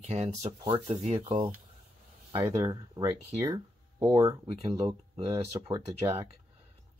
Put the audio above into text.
Can support the vehicle either right here, or we can support the jack.